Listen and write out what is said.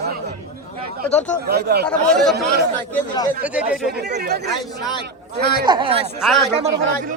ধর তো টাকা।